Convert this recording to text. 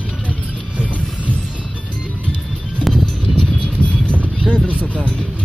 Какая красота.